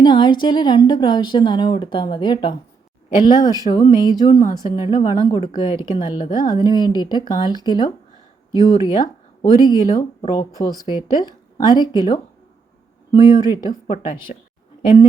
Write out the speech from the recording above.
പിന്നെ ആഴ്ചയിൽ 2 പ്രാവശ്യം നനവ് കൊടുത്താൽ മതി കേട്ടോ. എല്ലാ വർഷവും മെയ് ജൂൺ മാസങ്ങളിൽ വളം കൊടുക്കുകയായിരിക്കും നല്ലത്. അതിന് വേണ്ടിയിട്ട് 1/4 kilo urea, 1 kilo rock phosphate, 1/2 kilo muriate of potassium.